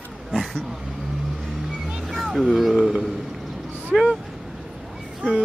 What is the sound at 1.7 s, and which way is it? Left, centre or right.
Vehicle, centre.